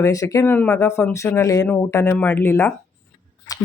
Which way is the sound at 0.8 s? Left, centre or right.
Left.